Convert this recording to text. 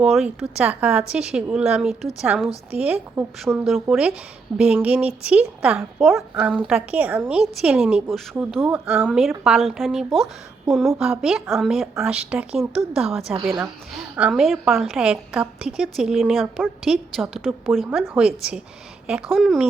বড় একটু চাকা আছে, সেগুলো আমি একটু চামচ দিয়ে খুব সুন্দর করে ভেঙে নিচ্ছি। তারপর আমটাকে আমি চেলে নিব। শুধু আমের পালটা নিব, কোনোভাবে আমের আঁশটা কিন্তু দেওয়া যাবে না। আমের পালটা 1 কাপ থেকে চেলে নেওয়ার পর ঠিক যতটুকু পরিমাণ হয়েছে। এখন।